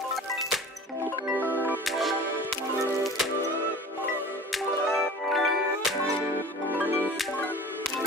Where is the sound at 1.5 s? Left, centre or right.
Left.